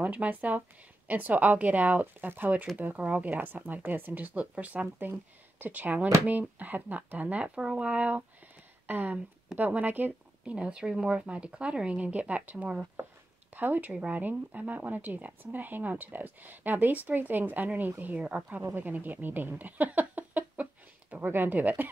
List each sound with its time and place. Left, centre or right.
0.0 s speech: right
3.0 s speech: centre
3.3 s speech: right
18.6 s speech: right